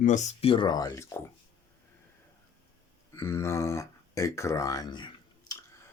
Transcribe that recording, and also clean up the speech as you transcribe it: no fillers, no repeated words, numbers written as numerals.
На спіральку на екрані.